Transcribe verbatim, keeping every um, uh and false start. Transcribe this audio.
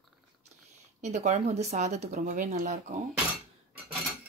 இந்த குழம்பு வந்து சாதத்துக்கு ரொம்பவே நல்லாயிருக்கும்.